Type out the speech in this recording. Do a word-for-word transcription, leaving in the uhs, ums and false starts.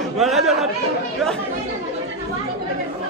Makanya.